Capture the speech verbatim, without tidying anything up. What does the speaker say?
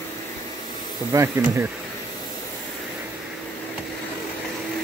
The vacuum in here.